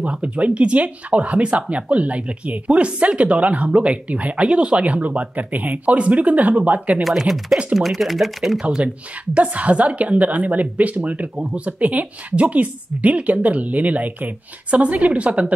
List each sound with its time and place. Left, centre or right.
0.0 s speech: right
7.0 s speech: centre
8.6 s speech: right